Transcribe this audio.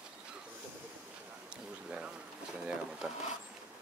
Se llega montando.